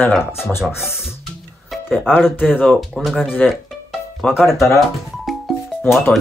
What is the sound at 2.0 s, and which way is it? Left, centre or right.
Speech, centre.